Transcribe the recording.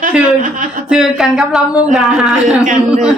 ถือกันกับลำมุกดาหาร คือกันเลย